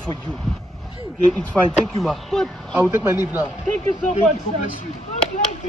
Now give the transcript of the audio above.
For you. Okay, it's fine. Thank you, ma. But I will take my leave now. Thank you so much, Thank you. God bless you. God bless.